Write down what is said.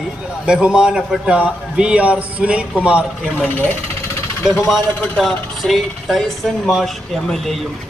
ബഹുമാനപ്പെട്ട VR Sunilkumar MLA, ബഹുമാനപ്പെട്ട Shri Tyson മാഷ് MLAയും.